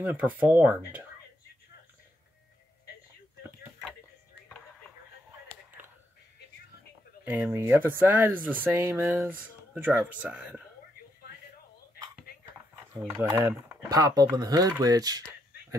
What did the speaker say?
Even performed. And the other side is the same as the driver's side. So we go ahead and pop open the hood, which I